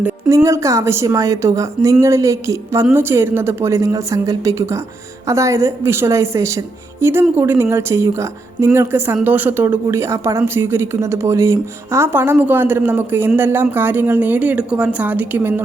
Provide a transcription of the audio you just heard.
നിങ്ങൾക്ക് ആവശ്യമായ തുക നിങ്ങളിലേക്ക് വന്നു ചേരുന്നത് പോലെ നിങ്ങൾ സങ്കല്പിക്കുക. അതായത് വിഷ്വലൈസേഷൻ. ഇതും കൂടി നിങ്ങൾ ചെയ്യുക. നിങ്ങൾക്ക് സന്തോഷത്തോടു കൂടി ആ പണം സ്വീകരിക്കുന്നത് പോലെയും ആ പണം മുഖാന്തരം നമുക്ക് എന്തെല്ലാം കാര്യങ്ങൾ നേടിയെടുക്കുവാൻ സാധിക്കുമെന്നുള്ള.